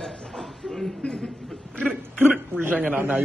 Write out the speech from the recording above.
We're hanging out now.